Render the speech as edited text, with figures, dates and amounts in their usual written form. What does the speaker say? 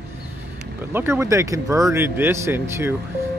But look at what they converted this into.